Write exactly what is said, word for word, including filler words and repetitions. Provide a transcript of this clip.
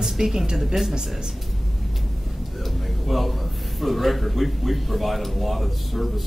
Speaking to the businesses. They'll make a Well, for the record, we've, we've provided a lot of service.